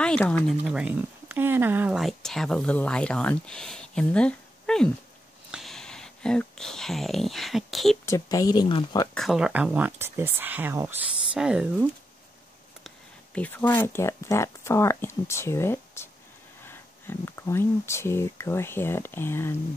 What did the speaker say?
Light on in the room, and I like to have a little light on in the room. Okay, I keep debating on what color I want this house, so before I get that far into it, I'm going to go ahead and